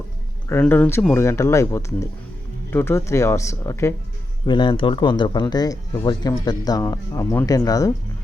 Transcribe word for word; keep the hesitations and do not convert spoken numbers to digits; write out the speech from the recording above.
రెండు నుంచి మూడు గంటల్లో అయిపోతుంది, two to three hours. Okay, వీలైనంత వరకు వంద రూపాయలు అంటే ఎవరికేం పెద్ద అమౌంట్ ఏం రాదు.